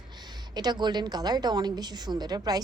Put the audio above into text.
এটা golden colour, এটা অনেক বেশি সুন্দর। এটার প্রাইস।